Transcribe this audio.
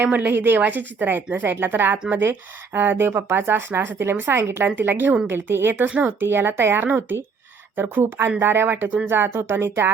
म्हणलं ही देवाची चित्र आहेत ना साईडला, तर आतमध्ये देवबाप्पाचं असणार असं तिला मी सांगितलं आणि तिला घेऊन गेले. ती येतच नव्हती, याला तयार नव्हती. तर खूप अंधाऱ्या वाटेतून जात होतो आणि त्या.